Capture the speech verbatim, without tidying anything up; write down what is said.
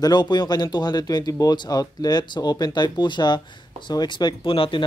Dalawa po yung kanyang two hundred twenty volts outlet. So open type po siya. So expect po natin na